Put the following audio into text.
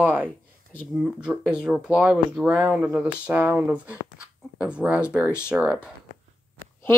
His reply was drowned under the sound of raspberry syrup.